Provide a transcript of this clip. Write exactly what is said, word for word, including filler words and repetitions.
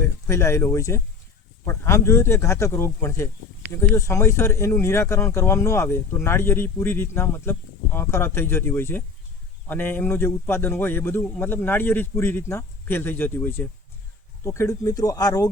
ફેલાયેલો હોય છે. પણ આમ જોઈએ તો એ ઘાતક રોગ પણ છે, કેમ કે જો સમયસર એનું નિરાકરણ કરવામાં ન આવે તો નાળિયેરી પૂરી રીતના મતલબ અ, ખરાબ થઈ જતી હોય છે અને એમનું જે ઉત્પાદન હોય એ બધું મતલબ નાળિયેરી જ પૂરી રીતના ફેલ થઈ જતી હોય છે. તો ખેડૂત મિત્રો, આ રોગ.